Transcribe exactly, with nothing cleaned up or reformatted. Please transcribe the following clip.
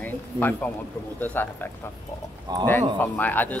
Five from our promoters I have extra four. Oh. Then from my other.